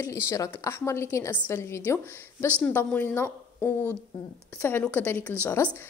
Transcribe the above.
الاشتراك الأحمر اللي كاين أسفل الفيديو باش تنضموا لنا وفعلوا كذلك الجرس.